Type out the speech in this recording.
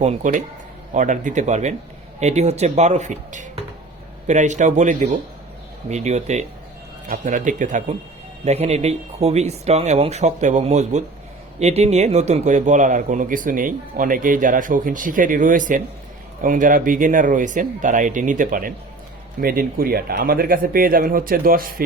Phone করে order দিতে পারবেন। এটি হচ্ছে 12 ফিট। প্রাইসটাও বলে দেব, ভিডিওতে আপনারা দেখতে থাকুন। দেখেন, এটি খুবই স্ট্রং এবং শক্ত এবং মজবুত। এটি নিয়ে নতুন করে বলার আর কোনো কিছু নেই। অনেকেই যারা শৌখিন শিকারী রয়েছেন এবং যারা বিগিনার রয়েছেন তারা এটি নিতে পারেন। মেড ইন কোরিয়াটা আমাদের কাছে পেয়ে যাবেন হচ্ছে 10 ফিট।